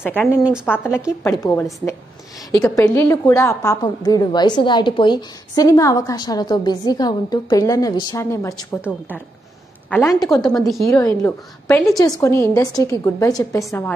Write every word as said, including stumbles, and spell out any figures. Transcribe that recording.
Second innings పాత్రలకి పడిపోవలసిందే. ఇక పెళ్లిళ్ళు కూడా పాపం వీడు వయసు దాటిపోయి సినిమా అవకాశాలతో బిజీగా ఉంటూ పెళ్ళన్న విషయాన్నే మర్చిపోతూ ఉంటారు. అలాంటి కొంతమంది హీరోయిన్లు పెళ్లి చేసుకుని ఇండస్ట్రీకి గుడ్ బై చెప్పేసిన వాళ్ళు.